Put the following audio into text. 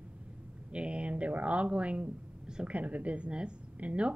And they were all going some kind of a business, and